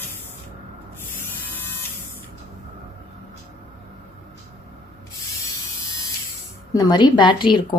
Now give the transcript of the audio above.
இந்த மாதிரி பேட்டரி இருக்கும்.